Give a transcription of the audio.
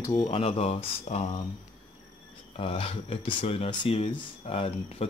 To another episode in our series, and for